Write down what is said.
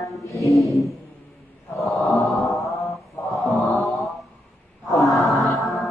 弥陀佛。